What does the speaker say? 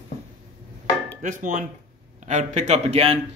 This one I would pick up again.